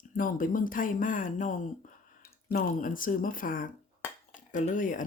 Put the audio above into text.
น้องไปเมืองไทยมาน้องซื้อมาฝาก ก็เลย